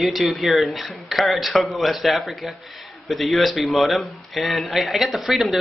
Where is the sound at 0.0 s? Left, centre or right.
Centre.